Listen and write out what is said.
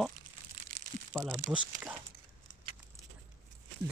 Para la busca.